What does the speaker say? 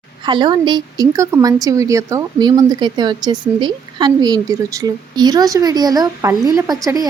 Hello అండి, ఇంకొక మంచి వీడియోతో మీ ముందుకైతే వచ్చేసింది హన్వి ఇంటి రుచులు. ఈరోజు వీడియోలో పల్లీల పచ్చడి.